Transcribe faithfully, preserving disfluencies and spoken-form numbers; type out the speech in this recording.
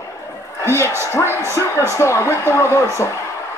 The Extreme Superstar with the reversal.